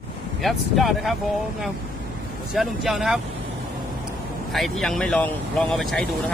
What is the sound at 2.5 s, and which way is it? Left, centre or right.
Speech, centre.